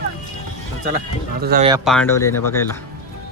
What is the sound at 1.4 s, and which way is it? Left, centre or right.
Speech, right.